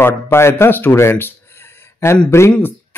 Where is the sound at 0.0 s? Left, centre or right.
Left.